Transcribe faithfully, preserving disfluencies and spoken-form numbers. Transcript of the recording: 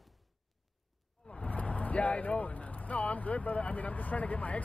Yeah, I know. No, I'm good, brother. I mean, I'm just trying to get my.